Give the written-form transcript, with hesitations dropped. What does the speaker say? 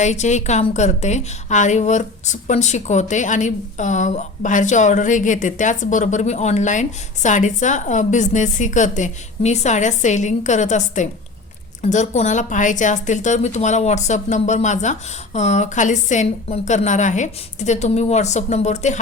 शिलाईचेही काम करते, आरीवर्क पण शिकवते आणि बाहेरची ऑर्डरही घेते. त्याचबरोबर मी ऑनलाईन साडीचा बिझनेसही करते. मी साड्या सेलिंग करत असते. जर कोणाला पाहायच्या असतील तर मी तुम्हाला व्हॉट्सअप नंबर माझा खाली सेंड करणार आहे. तिथे तुम्ही व्हॉट्सअप नंबरवरती.